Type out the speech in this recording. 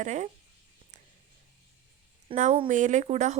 ನಾವು ಮೇಲೆ ಕೂಡ.